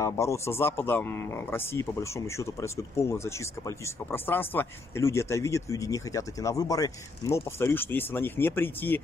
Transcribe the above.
Бороться с Западом. В России, по большому счету, происходит полная зачистка политического пространства. Люди это видят, люди не хотят идти на выборы. Но повторюсь, что если на них не прийти,